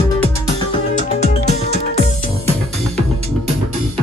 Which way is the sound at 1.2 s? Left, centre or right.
Centre.